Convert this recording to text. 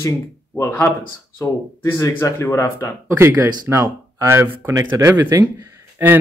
Well happens. So this is exactly what I've done. Okay guys, now I've connected everything. And